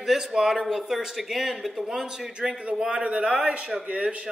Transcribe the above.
This water will thirst again, but the ones who drink the water that I shall give shall